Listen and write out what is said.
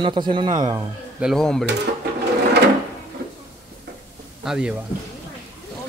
No está haciendo nada de los hombres. Nadie va.